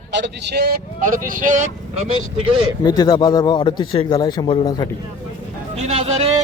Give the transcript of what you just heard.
3800, 3800, Ramesh Thigale. मेथीचा बाजारभाव 3801 झाला आहे 100 जुड्यांसाठी. 3001.